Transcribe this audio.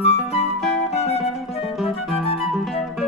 (no speech)